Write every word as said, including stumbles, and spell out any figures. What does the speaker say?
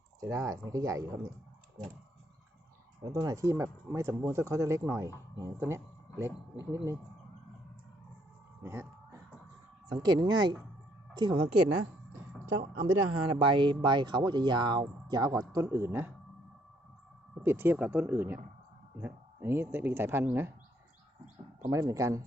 จะได้มันก็ใหญ่อยู่ครับเนี่ย แล้วต้นไหนที่แบบไม่สมบูรณ์ต้นเขาจะเล็กหน่อยอย่างต้นเนี้ยเล็กนิดนิดนึง นะฮะ สังเกตง่ายๆ ที่ผมสังเกตนะ เจ้าอัมเดดาฮาใบใบเขาจะยาวยาวกว่าต้นอื่นนะ เปรียบเทียบกับต้นอื่นเนี่ย นะฮะอันนี้เป็นสายพันธุ์นะ พอไม่ได้เหมือนกัน